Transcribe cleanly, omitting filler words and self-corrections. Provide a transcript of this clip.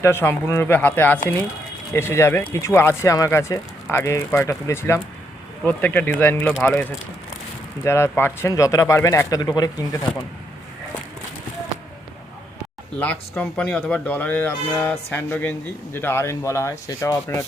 এটা সম্পূর্ণরূপে হাতে আসেনি, এসে যাবে। কিছু আছে আমার কাছে, আগে কয়েকটা তুলেছিলাম। প্রত্যেকটা ডিজাইনগুলো ভালো এসেছে। যারা পারছেন, যতটা পারবেন একটা দুটো করে কিনতে থাকুন। লাক্স কোম্পানি অথবা ডলারের আপনারা স্যান্ডো গেঞ্জি, যেটা RN বলা হয়, সেটাও আপনারা।